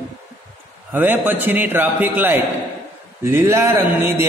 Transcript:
હવે પછીની traffic light લીલા રંગની.